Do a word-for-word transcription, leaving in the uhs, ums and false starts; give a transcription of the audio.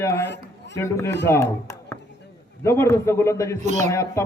आहेत. चेंडू निर्धाव. जबरदस्त गोलंदाजी सुरू आहे आता.